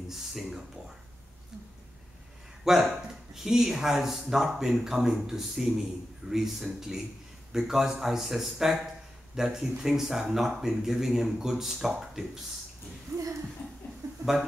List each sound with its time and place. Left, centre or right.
0.1 s speech: centre
2.6 s speech: centre
13.1 s a sound: right